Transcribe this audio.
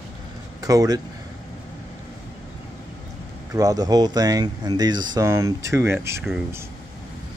Coated throughout the whole thing, and these are some 2-inch screws.